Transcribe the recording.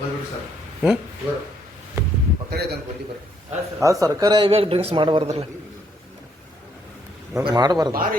ಹ್ಞೂ. ಅದು ಸರ್ಕಾರಿ ಐವ್ಯಾಗ ಡ್ರಿಂಕ್ಸ್ ಮಾಡಬಾರ್ದಲ್ಲ, ಮಾಡಬಾರ್ದು.